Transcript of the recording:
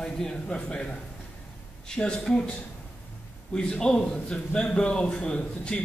My dear Raffaela. She has put, with all the members of the team.